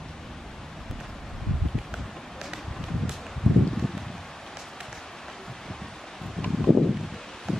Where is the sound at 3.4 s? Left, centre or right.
Centre.